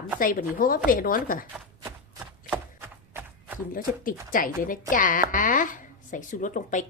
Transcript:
ำใส่บัดนี้หอมแน่นอนค่ะ กินแล้วจะติดใจเลยนะจ๊ะ ใส่ชูรสลงไป